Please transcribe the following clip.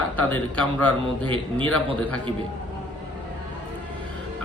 তাদের কামরার মধ্যে নিরাপদে থাকিবে।